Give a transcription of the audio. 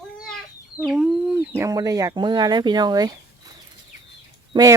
ยังบ่ได้อยากเมื่อเลยพี่น้องเอ้ย แม่